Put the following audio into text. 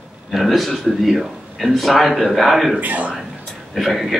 Now this is the deal. Inside the evaluative mind, if I could get